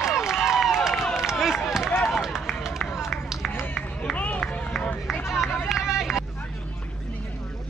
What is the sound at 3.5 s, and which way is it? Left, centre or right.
Run, left.